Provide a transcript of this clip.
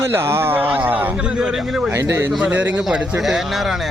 അതിന്റെ എഞ്ചിനീയറിംഗ് പഠിച്ചിട്ട്.